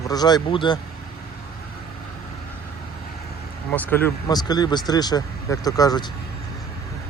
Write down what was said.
Врожай буде. Москалі швидше, як то кажуть.